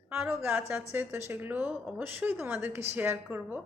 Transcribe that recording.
আরও গাছ আছে, তো সেগুলো অবশ্যই তোমাদেরকে শেয়ার করব।